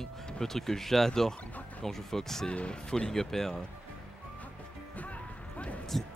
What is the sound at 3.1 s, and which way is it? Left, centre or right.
Speech, centre.